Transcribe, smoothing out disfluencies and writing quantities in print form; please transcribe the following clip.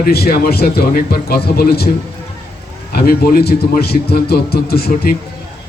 সে আমার সাথে অনেকবার কথা বলেছে। আমি বলেছি তোমার সিদ্ধান্ত অত্যন্ত সঠিক।